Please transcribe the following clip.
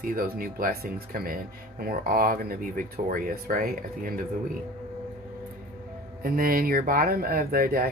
See those new blessings come in, and we're all going to be victorious, right, at the end of the week. And then your bottom of the deck.